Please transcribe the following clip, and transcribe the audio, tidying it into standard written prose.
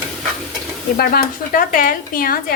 এবার মাংসটা তেল, পেঁয়াজ।